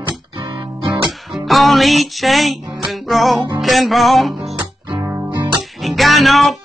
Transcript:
Only chains and broken bones. Ain't got no.